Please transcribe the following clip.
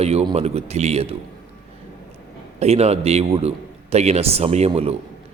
మనకు తెలియదు. అయినా దేవుడు తగిన సమయములో.